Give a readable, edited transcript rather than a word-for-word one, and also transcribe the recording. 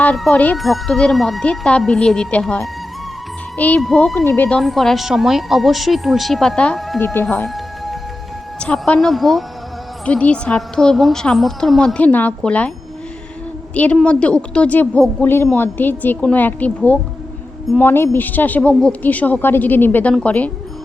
তারপরে ভক্তদের মধ্যে তা বিলিয়ে দিতে হয়। এই ভোগ নিবেদন করার সময় অবশ্যই তুলসী পাতা দিতে হয়। 56 ভোগ যদি স্বার্থ এবং সামর্থ্যের মধ্যে না কোলায়, এর মধ্যে উক্ত যে ভোগগুলির মধ্যে যে কোনো একটি ভোগ মনে বিশ্বাস এবং ভক্তি সহকারে যদি নিবেদন করে,